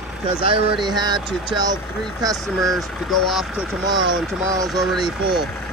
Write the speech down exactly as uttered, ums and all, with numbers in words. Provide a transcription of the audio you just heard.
'Cause I already had to tell three customers to go off till tomorrow, and tomorrow's already full.